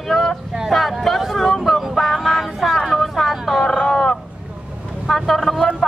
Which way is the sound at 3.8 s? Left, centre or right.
Centre.